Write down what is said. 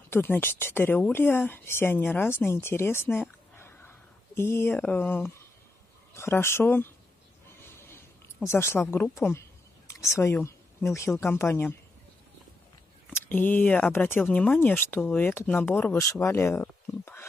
Тут, значит, 4 улья, все они разные, интересные. И хорошо зашла в группу свою, Mill Hill компания, и обратил внимание, что этот набор вышивали.